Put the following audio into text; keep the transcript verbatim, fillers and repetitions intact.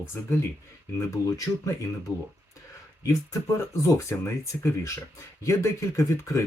Взагалі. І не було чутно, і не було. І тепер зовсім найцікавіше. Є декілька відкритих.